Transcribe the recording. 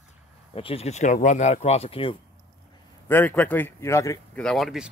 And she's just going to run that across the canoe very quickly. You're not going to, because I want to be